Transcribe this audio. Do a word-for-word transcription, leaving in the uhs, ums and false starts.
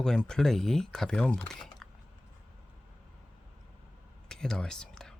And play, 가벼운 무게 이렇게 나와 있습니다.